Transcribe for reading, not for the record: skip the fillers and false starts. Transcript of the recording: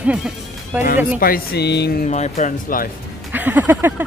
What does that mean? Spicing my parents' life.